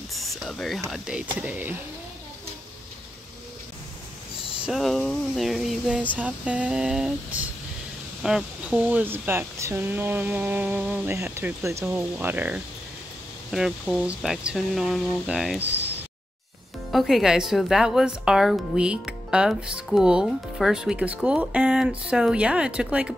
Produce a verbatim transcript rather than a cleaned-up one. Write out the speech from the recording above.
It's a very hot day today. So there you guys have it. Our pool is back to normal. They had to replace the whole water, but our pool's back to normal, guys. Okay guys, so that was our week of school, first week of school. And so yeah, it took like